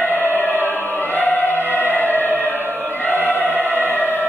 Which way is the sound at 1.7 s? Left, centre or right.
Left.